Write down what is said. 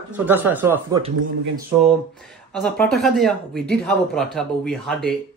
So that's why, so I forgot to move them again. So اساں پراٹھا کھادے آ، we did have a paratha, but we had it.